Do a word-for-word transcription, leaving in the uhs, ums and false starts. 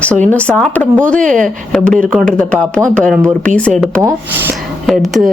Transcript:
So இன்னும் சாப்பிடும்போது எப்படி இருக்குன்றதை பார்ப்போம். இப்போ நம்ம ஒரு பீஸ் எடுப்போம். எடுத்து.